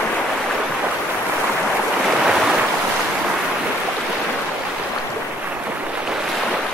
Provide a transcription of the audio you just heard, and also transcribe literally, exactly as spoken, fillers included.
(no speech)